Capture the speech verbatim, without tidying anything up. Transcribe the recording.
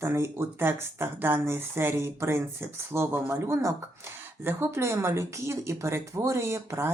У текстах даної серії принцип слово-малюнок захоплює малюків і перетворює працю.